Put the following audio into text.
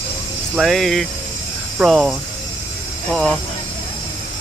Slay. Bro. Oo.